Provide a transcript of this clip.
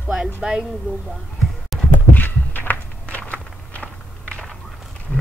While buying Robux.